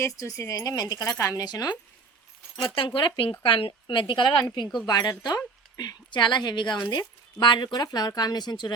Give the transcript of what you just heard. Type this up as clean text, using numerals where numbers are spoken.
చేసి చూసేయండి. మెంతి కలర్ కాంబినేషను మొత్తం కూడా పింక్ మెంతి colour and pink బార్డర్తో చాలా హెవీగా ఉంది. బార్డర్ కూడా ఫ్లవర్ కాంబినేషన్ చూడండి.